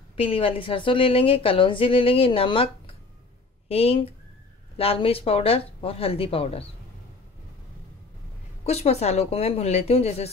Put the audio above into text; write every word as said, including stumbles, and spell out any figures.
पीली वाली सरसों ले लेंगे, कलौंजी ले लेंगे, नमक, हींग, लाल मिर्च पाउडर और हल्दी पाउडर। कुछ मसालों को मैं भून लेती हूँ, जैसे।